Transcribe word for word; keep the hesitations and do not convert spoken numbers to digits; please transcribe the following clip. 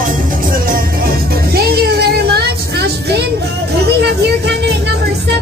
Thank you very much, Ashvin. We have here candidate number seven.